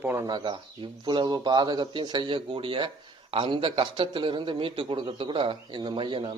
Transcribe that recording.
போனோம்னாக்கா இவ்வளவு பாதகத்தையும் செய்யக்கூடிய அந்த கஷ்டத்திலிருந்து மீட்டு கொடுக்கறது கூட இந்த மையம்.